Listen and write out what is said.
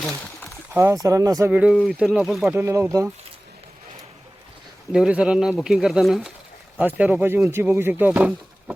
हा सरांना असा व्हिडिओ इथून आपण पाठवलेला होता देवरे सरांना बुकिंग करताना. आज त्या रोपाची उंची बघू शकतो आपण.